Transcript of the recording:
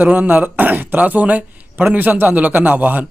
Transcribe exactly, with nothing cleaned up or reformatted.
तरुणांना त्रास होऊ नये, फडणवीसांचं आंदोलकांना आवाहन.